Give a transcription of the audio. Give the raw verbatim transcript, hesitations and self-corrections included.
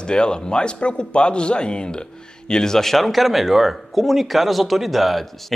Dela mais preocupados ainda, e eles acharam que era melhor comunicar às autoridades.